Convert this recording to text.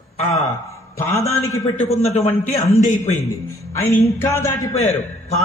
ఆ పాదానికి పెట్టుకున్నటువంటి అందైపోయింది. ఆయన ఇంకా దాటిపోయారు.